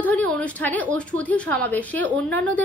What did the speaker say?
উদ্বোধনী অনুষ্ঠানে ও সুধী সমাবেশে অন্যান্যদের।